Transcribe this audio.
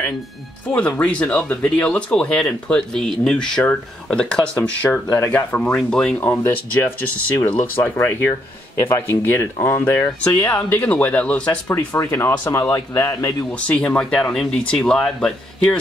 And for the reason of the video, let's go ahead and put the new shirt, or the custom shirt that I got from RingBling on this Jeff, just to see what it looks like right here, if I can get it on there. So yeah, I'm digging the way that looks. That's pretty freaking awesome. I like that. Maybe we'll see him like that on MDT Live, but